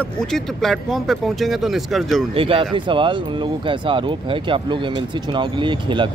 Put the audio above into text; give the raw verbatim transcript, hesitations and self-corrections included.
उचित प्लेटफॉर्म पे पहुंचेंगे तो निष्कर्ष जरूर निकलेगा। एक आखिरी सवाल, उन लोगों का ऐसा आरोप है कि आप लोग M L C चुनाव के लिए खेला।